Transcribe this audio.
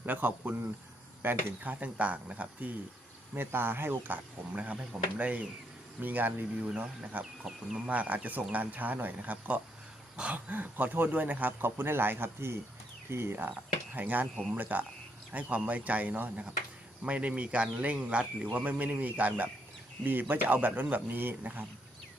และขอบคุณแบรนด์สินค้าต่างๆนะครับ ที่เมตตาให้โอกาสผมนะครับ ให้ผมได้มีงานรีวิวเนาะนะครับ ขอบคุณมากๆ อาจจะส่งงานช้าหน่อยนะครับ ก็ ขอโทษด้วยนะครับ ขอบคุณหลายๆครับที่ ให้งานผมแล้วก็ให้ความไว้ใจเนาะนะครับ ไม่ได้มีการเร่งรัด หรือว่าไม่ได้มีการแบบบีบว่าจะเอาแบบนั้นแบบนี้นะครับ